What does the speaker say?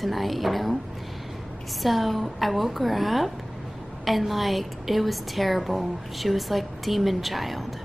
Tonight, you know? So I woke her up and like it was terrible. She was like demon child.